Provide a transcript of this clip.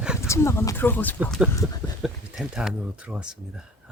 침 나가나 들어가고 싶어. 텐트 안으로 들어왔습니다.